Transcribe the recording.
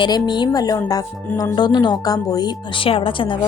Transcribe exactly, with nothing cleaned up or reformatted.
നേരെ മീൻ വല്ലതും ഉണ്ടാക്കുന്നുണ്ടോയെന്ന് നോക്കാൻ പോയി. പക്ഷേ അവിടെ ചെന്നപ്പോൾ.